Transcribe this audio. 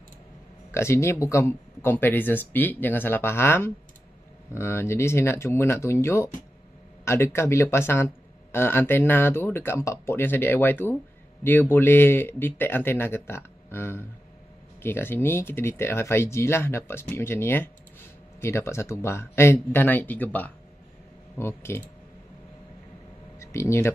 Kat sini bukan comparison speed, jangan salah faham. Jadi saya cuma nak tunjuk adakah bila pasang antena tu dekat 4 port yang saya DIY tu, dia boleh detect antena ke tak. Okey, kat sini kita detect 5G lah, dapat speed macam ni eh. Okey, dapat 1 bar. Dah naik 3 bar. Okey. Speednya.